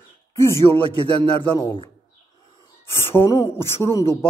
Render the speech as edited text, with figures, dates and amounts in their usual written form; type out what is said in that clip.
Düz yolla gedənlərdən ol. Sonu uçurumdur.